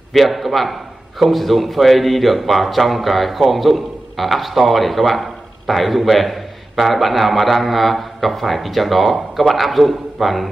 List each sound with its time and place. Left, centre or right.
0.1 s speech: centre